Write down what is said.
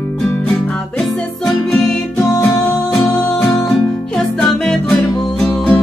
A veces olvido y hasta me duermo.